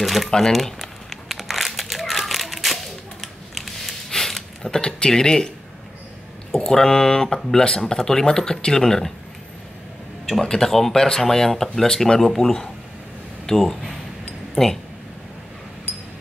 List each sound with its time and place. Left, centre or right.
0.0 s speech: centre
0.4 s crumpling: centre
4.7 s speech: centre
6.5 s speech: centre
10.2 s speech: centre